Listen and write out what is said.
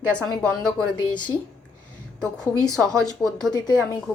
Gas আমি বন্ধ করে দিয়েছি। তো খুবই সহজ পদ্ধতিতে আমি।